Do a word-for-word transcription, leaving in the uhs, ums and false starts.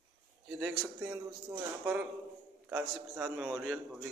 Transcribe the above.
ये देख सकते हैं दोस्तों, यहाँ पर काशी प्रसाद मेमोरियल पब्लिक।